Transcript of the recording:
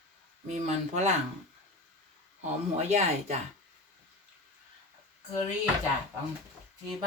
มีมันฝรั่ง หอมหัวใหญ่จ้ะ เคอรี่จ้ะบางที่